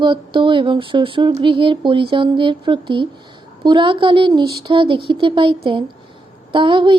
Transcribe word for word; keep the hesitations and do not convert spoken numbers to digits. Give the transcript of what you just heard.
আনুগত্য এবং শ্বশুরগৃহের পরিজনদের প্রতি পুরাকালের নিষ্ঠা দেখিতে পাইতেন, তাহা।